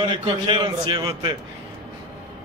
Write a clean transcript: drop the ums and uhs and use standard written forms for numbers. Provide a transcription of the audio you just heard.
Onaj koherans, jebote.